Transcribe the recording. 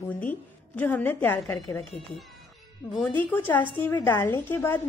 बूंदी जो हमने तैयार करके रखी थी। बूंदी को चाशनी में डालने के बाद।